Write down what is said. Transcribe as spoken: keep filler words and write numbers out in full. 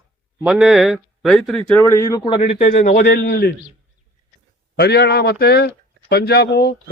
ಮೊನ್ನೆ ರೈತರಿಗೆ ಚಳವಳಿ ಈಗಲೂ ಕೂಡ ನಡೀತಾ ಇದೆ ನವದೆಹಲಿನಲ್ಲಿ. ಹರಿಯಾಣ ಮತ್ತೆ ಪಂಜಾಬು.